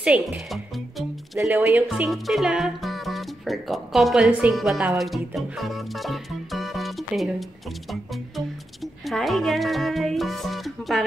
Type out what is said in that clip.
Sink. Dalawa yung sink nila. For couple sink ba tawag dito? Ayun. Hi, guys! Ang